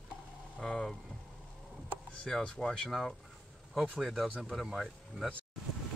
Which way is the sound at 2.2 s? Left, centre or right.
Centre.